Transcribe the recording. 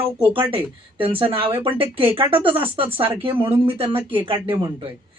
कोकाटे त्यांचं नाव आहे, पण ते केकाटतच असतात सारखे, म्हणून मी त्यांना केकाटे म्हणतोय.